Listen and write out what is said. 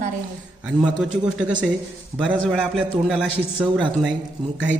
आहे. आणि महत्त्वाची गोष्ट कसं आहे, बऱ्याच वेळा आपल्या तोंडाला अशी चव राहत नाही, मग काही.